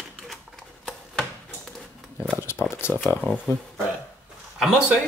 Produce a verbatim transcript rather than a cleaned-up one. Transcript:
Yeah, that'll just pop itself out, hopefully. Right. I must say,